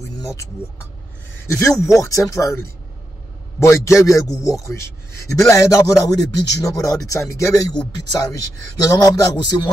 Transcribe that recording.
Will not work. If you work temporarily, but e get where you go work reach. E be like elder brother wey dey beat junior brother all the time. E get where you go beat am reach. Your younger brother go say one.